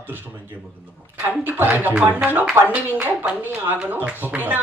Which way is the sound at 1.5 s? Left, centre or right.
Right.